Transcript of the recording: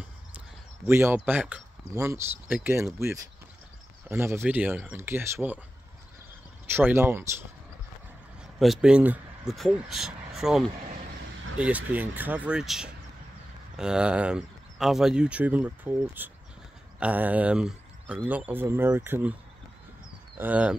We are back once again with another video, and guess what? Trey Lance. There's been reports from ESPN coverage, other YouTubing reports, a lot of American